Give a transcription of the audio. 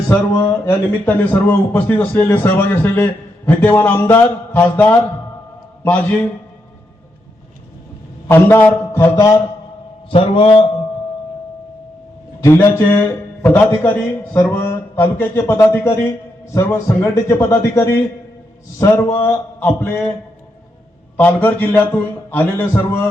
सर्व या निमित्ताने सर्व उपस्थित असलेले, सहभागी असलेले विद्यमान आमदार, खासदार, माजी आमदार, खासदार, सर्व जिल्ह्याचे पदाधिकारी, सर्व तालुक्याचे पदाधिकारी, सर्व संघटनेचे पदाधिकारी, सर्व आपले पालघर जिल्ह्यातून आलेले सर्व.